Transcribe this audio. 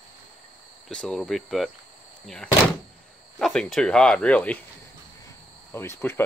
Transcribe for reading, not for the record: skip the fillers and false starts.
Just a little bit, but you know, nothing too hard really. All these push